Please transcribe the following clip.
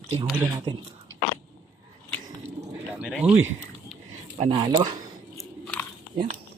Ito yung huli natin. Dami rin. Uy, panalo. Yan.